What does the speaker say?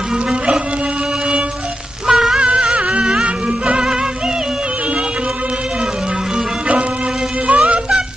萬。我不。